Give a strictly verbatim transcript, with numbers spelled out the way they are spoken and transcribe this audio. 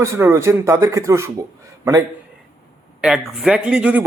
রয়েছেন তাদের ক্ষেত্রেও শুভ। মানে এক্স্যাক্টলি যদি।